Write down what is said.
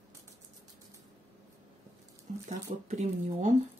Вот так вот примнем.